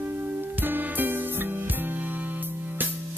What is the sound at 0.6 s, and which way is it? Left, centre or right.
Music, right.